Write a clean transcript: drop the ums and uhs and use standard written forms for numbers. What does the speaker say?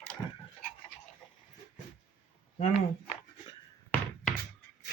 А ну.